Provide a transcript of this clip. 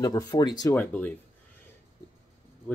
Number 42, I believe.